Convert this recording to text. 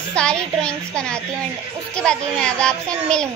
सारी ड्राइंग्स बनाती हूँ एंड उसके बाद भी मैं अब आपसे मिलूँगी।